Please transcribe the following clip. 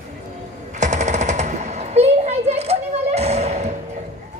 Plane hijack होने वाला है।